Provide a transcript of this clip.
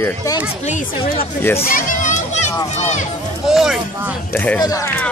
Here. Thanks, please. I really appreciate Yes. it.